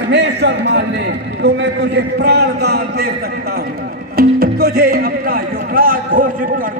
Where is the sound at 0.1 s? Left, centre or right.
Right.